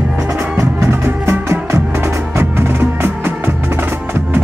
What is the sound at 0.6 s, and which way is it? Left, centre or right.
Music, right.